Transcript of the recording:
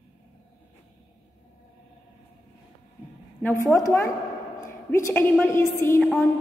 Now fourth one, which animal is seen on